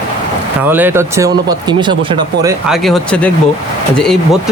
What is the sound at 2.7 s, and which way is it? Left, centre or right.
Speech, centre.